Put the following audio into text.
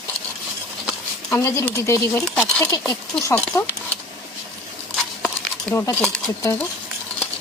আমরা যে রুটি তৈরি করি তার থেকে একটু শক্ত ডোটা তৈরি করতে হবে।